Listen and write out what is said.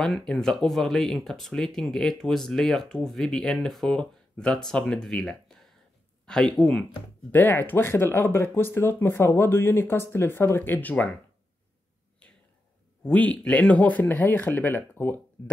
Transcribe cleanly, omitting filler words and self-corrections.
1 in the overlay encapsulating it with layer 2 VPN for that subnet VLAN. هيقوم باعت واخد الارب ريكوست دوت مفروضة يونيكاست للفابريك ايدج 1، ولأن هو في النهاية خلي بالك هو